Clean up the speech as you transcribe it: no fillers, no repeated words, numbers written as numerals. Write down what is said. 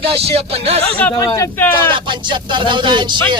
1050. 1475. 1475, 1480.